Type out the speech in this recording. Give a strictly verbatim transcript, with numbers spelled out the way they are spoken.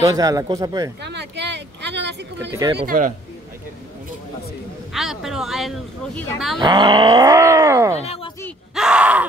Entonces, a la cosa pues. Cama, que háganla así como que te quede por fuera. Ah, pero el rugido. Vamos. ¡Ah! Yo le hago así. ¡Ah!